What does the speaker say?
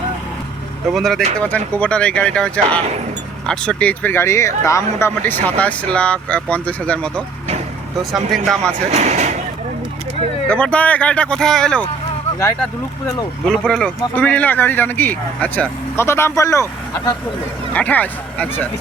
তো বন্ধুরা দেখতে পাচ্ছেন কুবোটার এই গাড়িটা হচ্ছে 68 এইচপির গাড়ি, দাম মোটামুটি 27,50,000 মতো, তো সামথিং দাম আছে। তো বর্দা, এই গাড়িটা কোথায় এলো? গাড়িটা দুলুকপুর এলো। দুলুপুর এলো। তুমি নিলে গাড়িটা নাকি? আচ্ছা, কত দাম পড়লো? 28 পড়লো। 28, আচ্ছা।